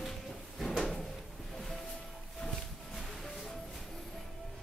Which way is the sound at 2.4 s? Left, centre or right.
Centre.